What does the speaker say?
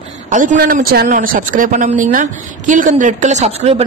அதுக்கு முன்னாடி நம்ம சேனலை ஒன்று சப்ஸ்கிரைப் பண்ண முடியுங்கன்னா கீழே அந்த red colour subscribe.